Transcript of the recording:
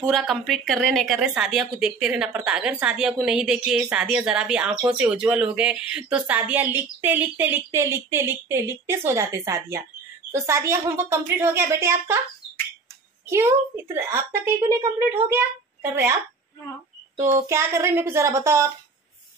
पूरा कंप्लीट कर रहे नहीं कर रहे, सादिया को देखते रहना पड़ता। अगर सादिया को नहीं देखिए, सादिया जरा भी आंखों से उज्जवल हो गए तो सादिया लिखते लिखते लिखते लिखते लिखते लिखते सो जाते सादिया। तो सादिया होमवर्क कंप्लीट हो गया बेटे आपका? क्यों इतना अब तक कहीं को नहीं कंप्लीट हो गया? कर रहे आप? हाँ। तो क्या कर रहे हैं मेरे को जरा बताओ आप।